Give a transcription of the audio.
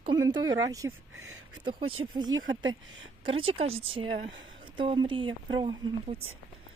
Рекомендую Рахів, хто хоче поїхати. Коротше кажучи, хто мріє про, мабуть,